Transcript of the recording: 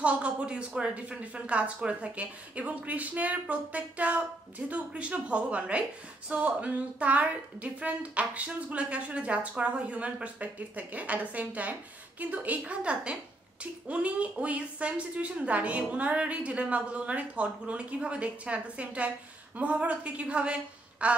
ছল কপট ইউজ করে ডিফারেন্ট ডিফারেন্ট কাজ করে থাকে। এবং কৃষ্ণের প্রত্যেকটা, যেহেতু কৃষ্ণ ভগবান, রাইট, সো তার ডিফারেন্ট অ্যাকশনসগুলোকে আসলে জাজ করা হয় হিউম্যান পার্সপেক্টিভ থেকে at the same time. কিন্তু এইখানটাতে ঠিক উনি ওই সেম সিচুয়েশন দাঁড়িয়ে ওনারই ডিলেমাগুলো, ওনারই থটগুলো উনি কীভাবে দেখছেন, at the same time মহাভারতকে কীভাবে